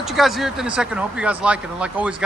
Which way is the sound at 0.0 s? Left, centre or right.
Centre.